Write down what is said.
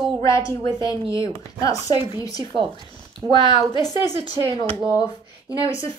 Already within you. That's so beautiful. Wow, this is eternal love. You know, it's a